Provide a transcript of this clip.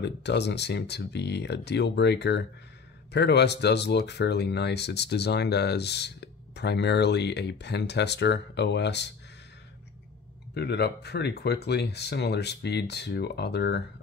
It doesn't seem to be a deal breaker. ParrotOS does look fairly nice. It's designed as primarily a pen tester OS. Booted up pretty quickly, similar speed to other